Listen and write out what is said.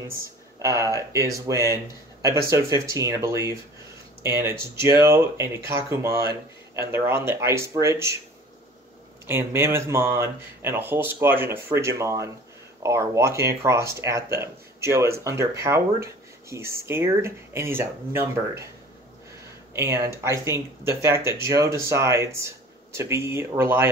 Is when episode 15, I believe, and it's Joe and Ikkakumon, and they're on the ice bridge, and Mammothmon and a whole squadron of Frigimon are walking across at them. Joe is underpowered, he's scared, and he's outnumbered. And I think the fact that Joe decides to be reliable